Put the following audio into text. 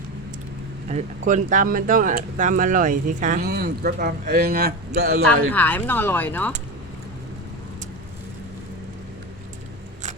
คนตำมันต้องตำอร่อยสิคะ ก็ตำเองไงได้อร่อย ตำขายมันต้องอร่อยเนาะ